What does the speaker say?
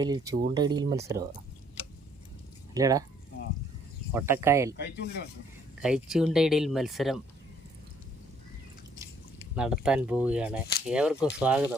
ചൂണ്ടയിടിയിൽ മത്സരമാണ് അല്ലേടാ? ഒട്ടക്കായൽ കൈച്ചൂണ്ടയിടയിൽ മത്സരം നടത്താൻ പോവുകയാണ്. ഏവർക്കും സ്വാഗതം.